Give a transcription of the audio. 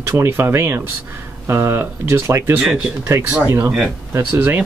25 amps, just like this one takes, you know, that's as amp.